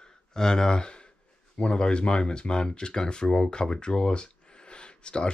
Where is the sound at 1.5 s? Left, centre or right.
Left.